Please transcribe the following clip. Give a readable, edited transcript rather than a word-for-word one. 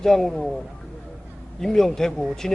시장으로 임명되고.